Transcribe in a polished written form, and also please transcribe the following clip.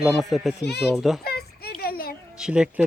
Lama sepetimiz oldu. Gösterelim. Çilekler.